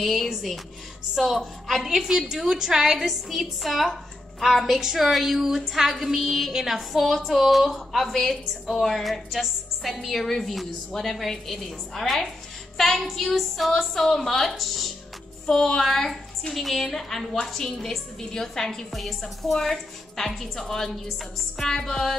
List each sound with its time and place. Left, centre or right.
0.0 s a woman's voice: centre
15.4 s a woman's voice: centre